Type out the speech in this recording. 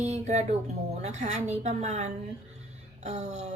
กระดูกหมูนะคะ อันนี้ประมาณ